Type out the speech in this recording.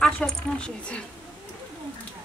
Achèt, achèt.